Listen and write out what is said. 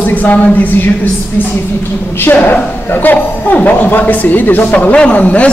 Examens des IgE spécifiques qui coûtent cher, d'accord? On va essayer déjà par l'anamnèse.